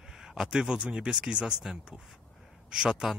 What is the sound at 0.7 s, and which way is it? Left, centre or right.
A man's voice, centre.